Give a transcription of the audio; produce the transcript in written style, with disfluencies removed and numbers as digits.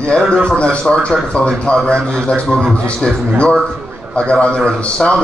The editor from that Star Trek, a fellow named Todd Ramsey, his next movie was Escape from New York. I got on there as a sound